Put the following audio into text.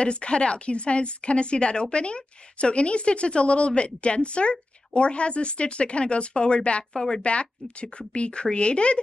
That is cut out. Can you guys kind of see that opening? So any stitch that's a little bit denser or has a stitch that kind of goes forward, back, forward, back to be created,